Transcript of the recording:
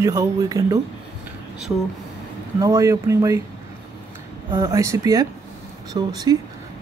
You how we can do. So now I opening my ICP app. So see,